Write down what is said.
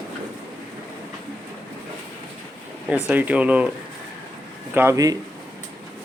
এ সাইডে হলো গাভী।